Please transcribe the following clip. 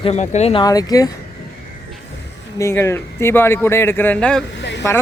மக்களே, நாளைக்கு நீங்கள் தீபாவளி கூட எடுக்கிறேன்னா.